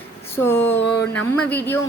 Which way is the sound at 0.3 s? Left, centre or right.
Centre.